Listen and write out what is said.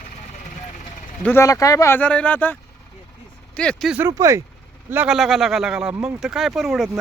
दुधाला काय बाजार आहे आता? 33 रुपये. लगा लगा लगा लगा लगा. मग तर काय परवडत नाही.